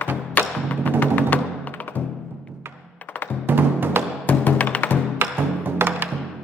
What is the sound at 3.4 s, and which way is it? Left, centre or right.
Music, right.